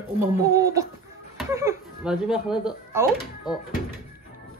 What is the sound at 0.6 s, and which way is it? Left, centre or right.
Speech, centre.